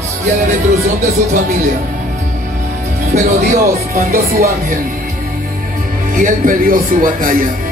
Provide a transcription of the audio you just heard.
Y a la destrucción de su familia. Pero Dios mandó su ángel y él peleó su batalla.